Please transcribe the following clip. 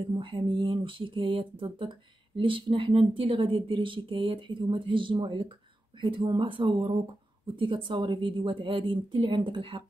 محاميين وشكايات ضدك. اللي شفنا حنا انت اللي غادي ديري شكايات حيت هما تهجموا عليك وحيت هما صوروك وانت كتصوري فيديوهات عادي، انت اللي عندك الحق.